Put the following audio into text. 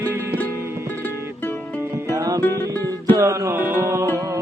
তুমি আমি জনম।